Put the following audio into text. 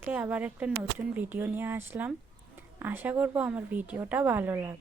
আবার একটা নতুন ভিডিও নিয়ে আসলাম। আশা করব আমার ভিডিওটা ভালো লাগবে।